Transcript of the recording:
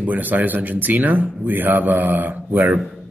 Buenos Aires, Argentina. We are.